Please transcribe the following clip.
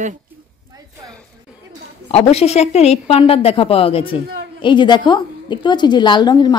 অবশেষে একটা রেড পান্ডার দেখা পাওয়া গেছে। এই যে দেখো, দেখতে পাচ্ছ যে লাল রঙের।